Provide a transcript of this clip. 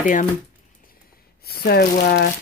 them. So,